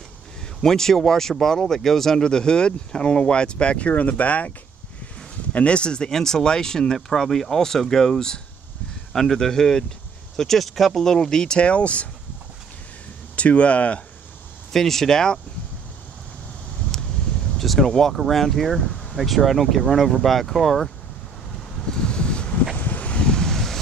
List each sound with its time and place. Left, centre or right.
0.6 s speech: centre; by 4.5 s left
5.5 s speech: left
13.4 s speech: left
14.7 s speech: centre
17.6 s speech: centre
21.9 s wind: left
22.8 s a sound: left
23.1 s wind: centre
23.5 s wind: centre